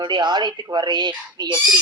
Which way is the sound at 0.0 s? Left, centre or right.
Right.